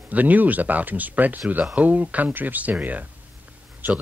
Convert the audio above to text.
The news about him spread through the whole country of Syria. So